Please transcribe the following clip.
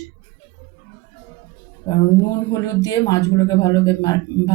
কারণ নুন হলুদ দিয়ে মাছগুলোকে ভালো।